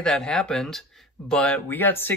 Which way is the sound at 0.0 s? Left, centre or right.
Centre.